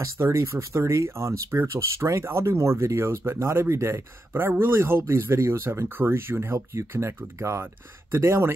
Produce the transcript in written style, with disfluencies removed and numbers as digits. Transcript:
30 for 30 on spiritual strength. I'll do more videos, but not every day. But I really hope these videos have encouraged you and helped you connect with God. Today, I want to